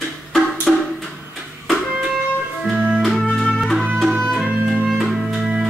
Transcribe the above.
(no speech)